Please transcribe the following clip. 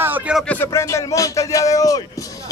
Quiero que se prenda el monte el día de hoy.